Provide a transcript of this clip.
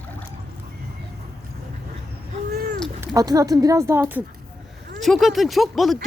Atın atın, biraz daha atın. Çok atın, çok balık.